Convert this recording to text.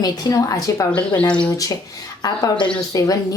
મેથીનો આજે પાવડર બનાવ્યો છે. આ પાવડરનું સેવન.